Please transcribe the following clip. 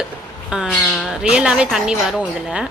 ரியலாகவே தண்ணி வரும் இதில்.